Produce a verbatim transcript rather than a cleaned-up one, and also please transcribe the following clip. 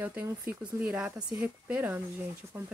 Eu tenho um ficus lirata se recuperando, gente. Eu comprei.